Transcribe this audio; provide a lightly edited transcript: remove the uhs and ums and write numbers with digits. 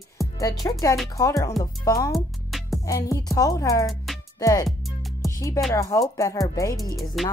That Trick Daddy called her on the phone and he told her that she better hope that her baby is not.